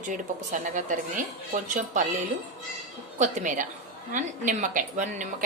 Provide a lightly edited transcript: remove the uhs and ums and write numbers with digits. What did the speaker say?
జీడిపప్పు సన్నగా తరిగి, కొంచెం పల్లీలు, కొత్తిమీర అండ్ నిమ్మకాయ, 1 నిమ్మకాయ.